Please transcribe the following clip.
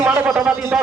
মানবতাবাদী।